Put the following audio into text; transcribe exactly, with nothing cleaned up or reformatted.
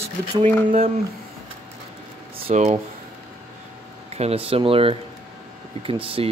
Between them. So kind of similar. You can see.